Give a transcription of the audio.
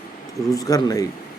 রোজগার নেই।